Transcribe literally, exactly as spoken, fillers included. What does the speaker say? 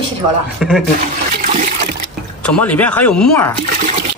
皮条了。怎么里边还有沫儿？